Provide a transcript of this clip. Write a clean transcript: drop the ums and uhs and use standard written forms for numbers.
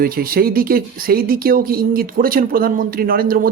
রয়েছে, সেই দিকেও কি ইঙ্গিত করেছেন প্রধানমন্ত্রী নরেন্দ্র মোদী?